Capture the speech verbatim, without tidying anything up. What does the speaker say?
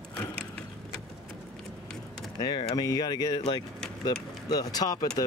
There, I mean, you gotta get it like the, the top at the